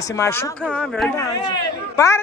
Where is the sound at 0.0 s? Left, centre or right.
Centre.